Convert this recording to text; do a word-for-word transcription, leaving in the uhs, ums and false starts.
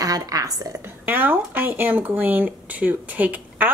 Add acid. Now I am going to take out